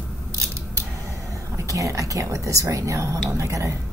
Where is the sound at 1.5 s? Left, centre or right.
Right.